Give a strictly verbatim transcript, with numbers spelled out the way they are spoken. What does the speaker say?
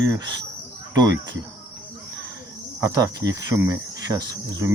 Стойки. А так, якщо ми зараз.